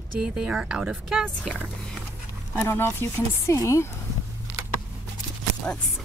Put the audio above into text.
They are out of gas here. I don't know if you can see. Let's see.